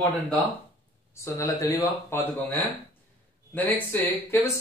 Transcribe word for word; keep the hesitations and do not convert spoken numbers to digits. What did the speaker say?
Important தான். So நல்லா தெளிவா பார்த்துக்கோங்க. இந்த நெக்ஸ்ட் கெமிஸ்ட்ரி.